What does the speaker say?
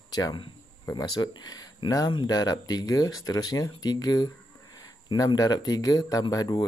jam. Bermaksud 6 darab 3, seterusnya 3. 6 darab 3 tambah 2.